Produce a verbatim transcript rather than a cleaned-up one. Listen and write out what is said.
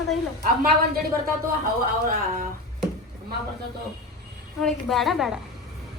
ಇಲ್ಲ. ಅಮ್ಮ ಒಂದ್ ಜಡಿ ಬರ್ತಾವ, ಅವ್ ಅವ್ರ ಅಮ್ಮ ಬರ್ತಾವ. ನೋಡಿ, ಬೇಡ ಬೇಡ.